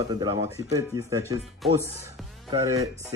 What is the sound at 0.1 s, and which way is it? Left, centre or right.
Speech, centre.